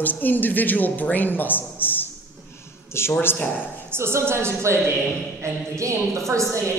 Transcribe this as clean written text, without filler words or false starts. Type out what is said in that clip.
Those individual brain muscles. The shortest path. So sometimes you play a game, and the game, the first thing